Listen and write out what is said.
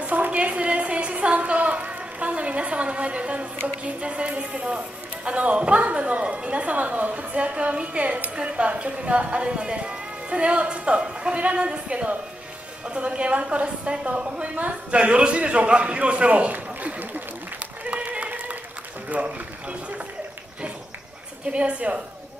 尊敬する選手さんとファンの皆様の前で歌うのすごく緊張するんですけど、ファームの皆様の活躍を見て作った曲があるので、それをちょっとアカペラなんですけどお届けワンコーラスしたいと思います。じゃあよろしいでしょうか、披露しても。それでは緊張する。はい、手拍子を。